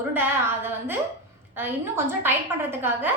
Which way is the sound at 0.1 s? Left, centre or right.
Centre.